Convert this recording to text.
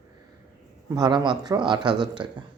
ভাড়া মাত্র 8,000 টাকা।